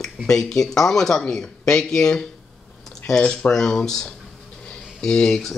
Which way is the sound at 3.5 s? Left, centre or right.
Centre.